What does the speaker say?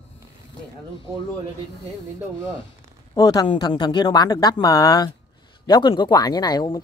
Mẹ nó cô nuôi nó đến thế đến đâu rồi? Ô thằng kia nó bán được đắt mà. Đéo cần có quả như này.